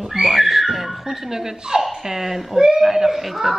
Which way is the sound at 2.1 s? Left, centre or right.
Centre.